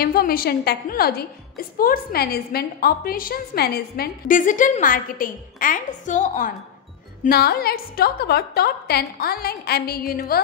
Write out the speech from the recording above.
Information technology, sports management, operations management, digital marketing, and so on. Now let's talk about top 10 online MBA universities.